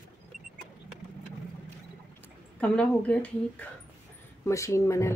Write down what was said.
कमरा हो गया ठीक, मशीन मैंने।